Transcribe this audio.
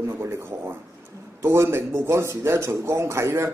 啊，個力學啊。到佢明末嗰時咧，徐光啟咧。